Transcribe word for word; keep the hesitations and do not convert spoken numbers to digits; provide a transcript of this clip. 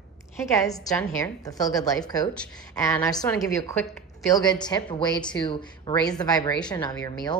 Hey guys, Jen here, the Feel Good Life Coach, and I just wanna give you a quick feel-good tip, a way to raise the vibration of your meal.